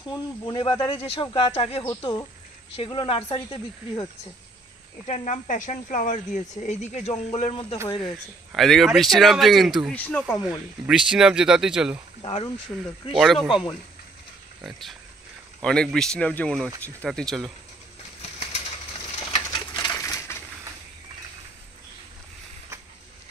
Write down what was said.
এখন বনে বাদারে যেসব গাছ আগে হতো সেগুলো নার্সারিতে বিক্রি হচ্ছে। এটার নাম প্যাশন ফ্লাওয়ার দিয়েছে। এইদিকে জঙ্গলের মধ্যে হয়ে রয়েছে। এদিকে বৃষ্টি নামছে কিন্তু, কৃষ্ণ কমল। বৃষ্টি নামছে, তাতেই চলো। দারুণ সুন্দর কৃষ্ণ কমল। আচ্ছা, অনেক বৃষ্টি নামছে মনে হচ্ছে, তাতেই চলো।